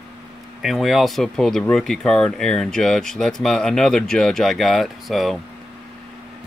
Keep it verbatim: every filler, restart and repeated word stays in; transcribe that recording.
And we also pulled the rookie card, Aaron Judge. So that's my another Judge I got. So.